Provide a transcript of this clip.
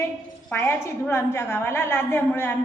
पायाची धूळ आमच्या गावाला लादल्यामुळे.